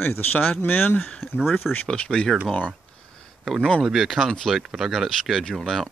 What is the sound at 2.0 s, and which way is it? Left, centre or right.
Speech, centre.